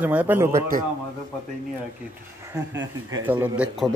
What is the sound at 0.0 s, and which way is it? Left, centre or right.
Speech, centre.